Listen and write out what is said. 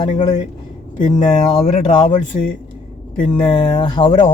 സാധനങ്ങൾ, പിന്നെ അവരെ ട്രാവൽസ്, പിന്നെ അവരെ.